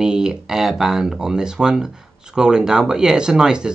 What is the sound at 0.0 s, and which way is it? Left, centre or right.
Speech, centre.